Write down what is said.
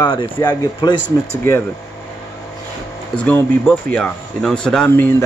If y'all get placement together, it's gonna be both of y'all. You know, so that mean.